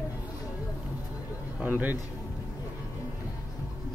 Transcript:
100.